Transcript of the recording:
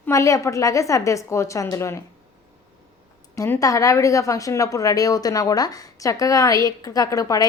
మళ్ళీ ఎప్పటిలాగే సర్దేసుకోవచ్చు అందులోనే. ఎంత హడావిడిగా ఫంక్షన్లప్పుడు రెడీ అవుతున్నా కూడా చక్కగా ఎక్కడికక్కడ.